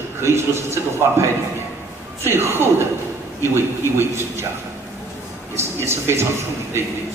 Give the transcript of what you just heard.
可以说是这个画派里面最后的一位艺术家，也是非常出名的一位。